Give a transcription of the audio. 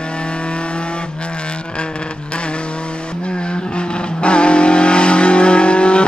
(no speech)